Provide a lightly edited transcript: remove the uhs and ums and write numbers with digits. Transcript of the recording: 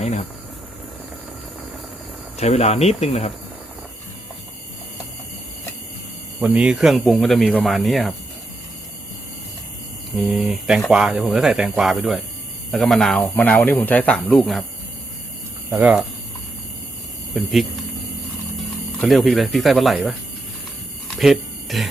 นะครับ ใช้เวลานิดนึงนะครับ วันนี้เครื่องปรุงก็จะมีประมาณนี้ครับ มีแตงกวาเดี๋ยวผมจะใส่แตงกวาไปด้วย แล้วก็มะนาว มะนาววันนี้ผมใช้3ลูกนะครับ แล้วก็ เป็นพริก เขาเรียกพริกอะไรพริกไส้ปลาไหลปะ เผ็ด